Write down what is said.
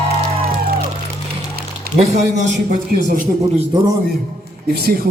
Нехай наші батьки завжди будуть здорові і всіх.